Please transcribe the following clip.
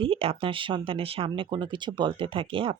আপনার সন্তানের সামনে কোনো কিছু বলতে থাকে।